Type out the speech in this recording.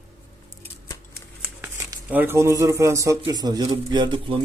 Eğer kavanozları falan saklıyorsanız ya da bir yerde kullanıyorsanız.